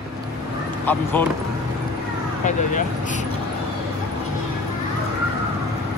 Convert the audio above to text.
Having fun? Kinda, yeah.